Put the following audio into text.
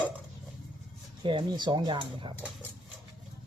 แค่มีสองอย่างนี่ครับ